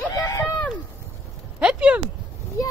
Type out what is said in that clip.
Ik heb hem! Heb je hem? Ja.